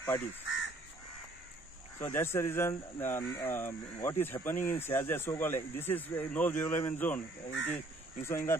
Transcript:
Parties. So that's the reason what is happening in CRZ so called, this is no development zone. It is हिंगसो हिंगा.